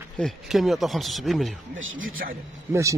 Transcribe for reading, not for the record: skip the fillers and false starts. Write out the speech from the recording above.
إيه الكاميو عطاو 75 مليون. ماشي 109. ماشي.